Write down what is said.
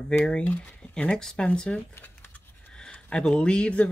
Very inexpensive. I believe the